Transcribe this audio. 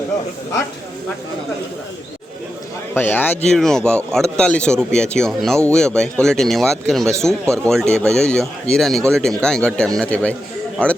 ભાઈ, આ જીરુનો ભાવ 4800 રૂપિયા થયો. નવું એ ભાઈ. ક્વોલિટીની વાત કરીએ ભાઈ, સુપર ક્વોલિટી ભાઈ. જોઈ લો, જીરાની ક્વોલિટીમાં કાંઈ ઘટે એમ નથી ભાઈ.